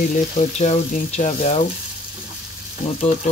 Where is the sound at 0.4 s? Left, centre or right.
Left.